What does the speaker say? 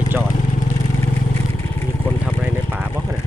จอด มีคนทำอะไรในป่าบ้างนะ